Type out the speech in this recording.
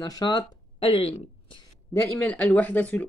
النشاط العلمي. دائما الوحدة.